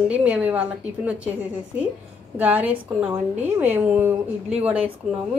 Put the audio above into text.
మేము ఇవాళ టిఫిన్ వచ్చేసేసి గారె వేసుకున్నామండి. మేము ఇడ్లీ కూడా వేసుకున్నాము.